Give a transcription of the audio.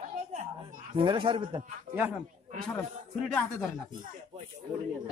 এটা সরিয়ে দেন, ইয়া সরান, ছুরিটা হাতে ধরেন আপনি।